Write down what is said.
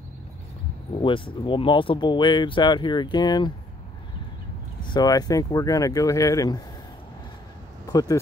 With multiple waves out here again. So I think we're gonna go ahead and put this